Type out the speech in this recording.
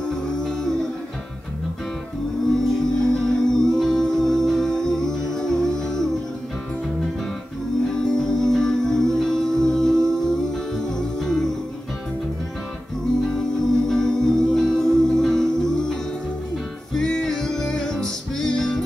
Feeling.